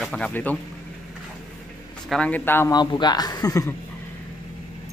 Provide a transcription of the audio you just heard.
Bangka Belitung. Sekarang kita mau buka.